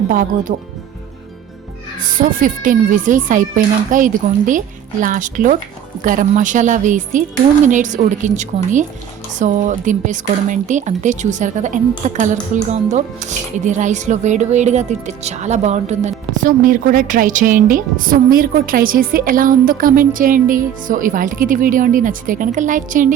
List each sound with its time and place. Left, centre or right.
0.1 s speech: right
2.0 s speech: right